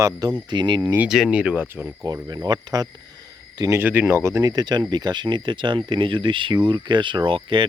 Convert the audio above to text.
মাধ্যম তিনি নিজে নির্বাচন করবেন। অর্থাৎ তিনি যদি নগদে নিতে চান, বিকাশে নিতে চান, তিনি যদি sure cash, rocket.